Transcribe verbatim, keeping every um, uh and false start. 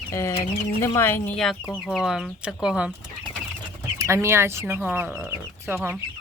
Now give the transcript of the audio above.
Немає ніякого такого аміачного цього.